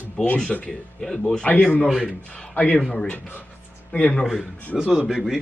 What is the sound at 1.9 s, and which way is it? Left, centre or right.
Speech, centre.